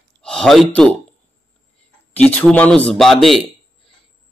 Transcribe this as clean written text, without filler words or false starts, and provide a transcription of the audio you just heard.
হয়তো কিছু মানুষ বাদে।